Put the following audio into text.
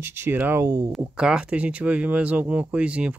Tirar o cárter, a gente vai ver mais alguma coisinha.